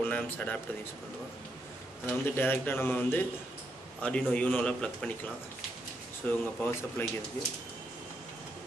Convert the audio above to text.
1 amps adapter use பண்ணுறோம். அதை வந்து டேரெக்டாக நம்ம வந்து ஆர்டினோ யூனோவில் ப்ளக் பண்ணிக்கலாம். ஸோ உங்கள் பவர் சப்ளைக்கு இருக்குது.